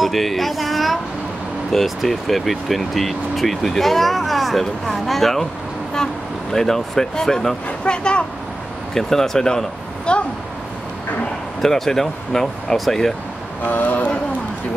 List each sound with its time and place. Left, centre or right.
0.0 s speech: centre
6.5 s speech: centre
8.9 s speech: centre
11.6 s speech: centre
13.7 s speech: left